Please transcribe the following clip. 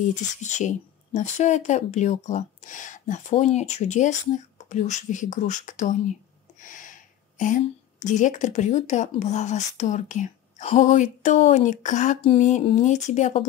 Яиц и свечей. Но все это блекло на фоне чудесных плюшевых игрушек Тони. Энн, директор приюта, была в восторге. «Ой, Тони, как мне тебя поблагодарить!»